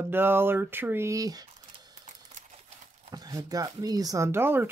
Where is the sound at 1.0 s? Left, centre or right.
Right.